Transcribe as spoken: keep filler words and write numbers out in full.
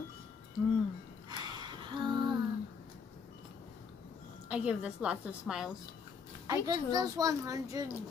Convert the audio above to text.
Mm. Mm. I give this lots of smiles. I give this one hundred.